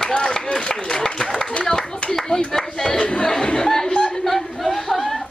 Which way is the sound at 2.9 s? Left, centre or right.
Left.